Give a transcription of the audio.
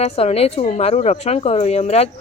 શરણે છું, મારું રક્ષણ કરો. યમરાજ.